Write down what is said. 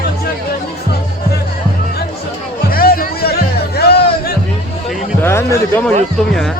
Beğenmedik ama yuttum gene.